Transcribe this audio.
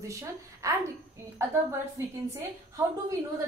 And in other words, we can say, how do we know the